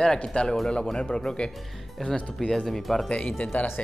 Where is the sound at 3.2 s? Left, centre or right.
Left.